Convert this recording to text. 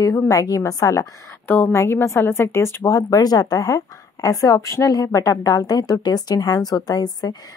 हूँ मैगी मसाला। तो मैगी मसाला से टेस्ट बहुत बढ़ जाता है। ऐसे ऑप्शनल है बट आप डालते हैं तो टेस्ट इन्हेंस होता है इससे।